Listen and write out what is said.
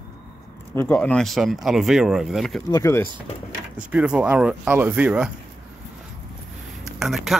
We've got a nice aloe vera over there. Look at this. This beautiful aloe vera. And the cat